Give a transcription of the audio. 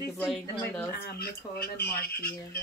You can blow your candles. Nicole and Marty.